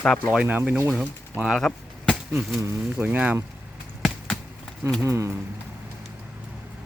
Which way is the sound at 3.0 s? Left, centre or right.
Right.